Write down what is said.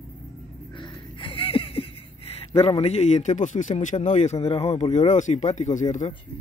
Ve, Ramonillo, y entonces vos tuviste muchas novias cuando eras joven, porque yo era simpático, ¿cierto? Sí.